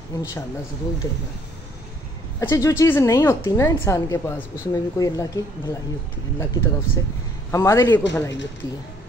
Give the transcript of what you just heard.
इंशाअल्लाह ज़रूर देगा। अच्छा, जो चीज़ नहीं होती ना इंसान के पास, उसमें भी कोई अल्लाह की भलाई होती है, अल्लाह की तरफ से हमारे लिए कोई भलाई होती है।